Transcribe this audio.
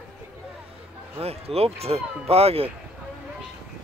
Nee, het loopt, bagger.